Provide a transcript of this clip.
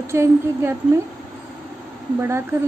चैन के गैप में बढ़ाकर।